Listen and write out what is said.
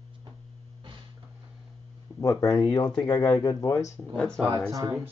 What, Brandon? You don't think I got a good voice? That's not nice of you.